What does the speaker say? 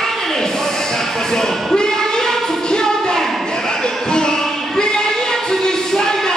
Enemies. We are here to kill them. Yɛba bɛku wɔn. We are here to destroy them.